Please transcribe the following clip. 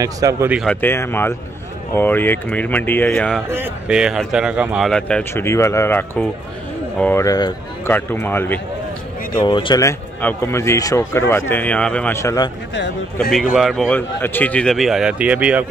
Next आपको दिखाते हैं माल, और ये कमीर मंडी है, यहाँ पे हर तरह का माल आता है, छुरी वाला, राखू और काटू माल भी। तो चलें आपको मज़ीद शौक करवाते हैं। यहाँ पे माशाल्लाह कभी कभार बहुत अच्छी चीज़ें भी आ जाती है। अभी आपको।